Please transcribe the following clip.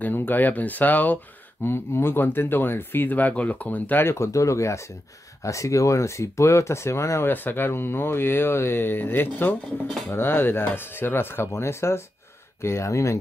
Que nunca había pensado. Muy contento con el feedback, con los comentarios, con todo lo que hacen. Así que bueno, si puedo esta semana voy a sacar un nuevo video de esto, ¿verdad? De las sierras japonesas, que a mí me